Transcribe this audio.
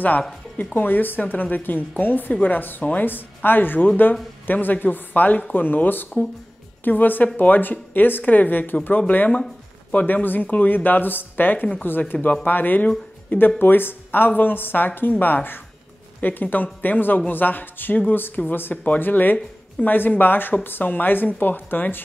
WhatsApp. E com isso, entrando aqui em configurações, ajuda, temos aqui o Fale Conosco, que você pode escrever aqui o problema, podemos incluir dados técnicos aqui do aparelho e depois avançar aqui embaixo. E aqui então temos alguns artigos que você pode ler e mais embaixo a opção mais importante.